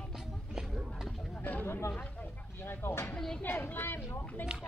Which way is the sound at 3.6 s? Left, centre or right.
Left.